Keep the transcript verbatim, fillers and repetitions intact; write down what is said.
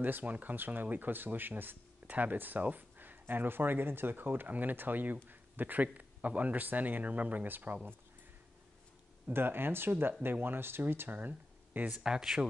This one comes from the LeetCode Solutionist tab itself. And before I get into the code, I'm gonna tell you the trick of understanding and remembering this problem. The answer that they want us to return is actually